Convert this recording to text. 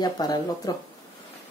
Para el otro.